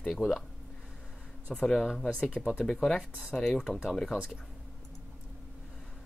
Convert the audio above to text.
Koder. Så for å være sikker på at det blir korrekt, så har jeg gjort om til amerikanske.